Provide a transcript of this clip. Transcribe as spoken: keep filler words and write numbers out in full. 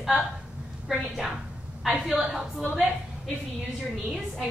Up, bring it down. I feel it helps a little bit if you use your knees and